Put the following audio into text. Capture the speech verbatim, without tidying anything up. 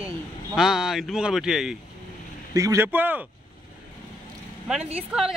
ఇంటి ముంగల పెట్టి అవి నీకు ఇప్పుడు చెప్పు. మనం తీసుకోవాలి.